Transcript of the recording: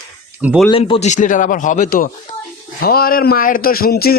বললেন 25 লিটার, আবার হবে তো? হ্যাঁ, আর এর মায়ের তো শুনছি।